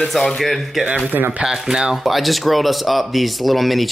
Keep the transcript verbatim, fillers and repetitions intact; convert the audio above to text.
It's all good, getting everything unpacked now. I just grilled us up these little mini